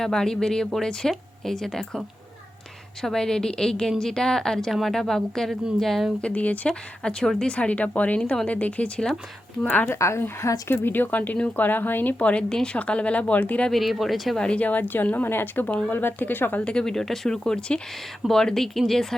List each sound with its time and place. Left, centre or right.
0.0 s a woman's voice: centre
6.2 s speech: left
6.7 s a woman's voice: centre; by 9.9 s left
9.9 s speech: left
12.2 s a woman's voice: left
13.7 s speech: centre
14.3 s a woman's voice: left
16.6 s a woman's voice: left
16.8 s a woman's voice: centre